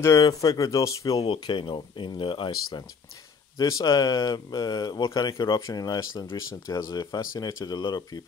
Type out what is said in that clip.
The Fagradalsfjall volcano in Iceland. This volcanic eruption in Iceland recently has fascinated a lot of people.